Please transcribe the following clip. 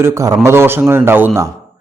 ഒരു കർമ്മദോഷങ്ങൾ ഉണ്ടാവുന്ന.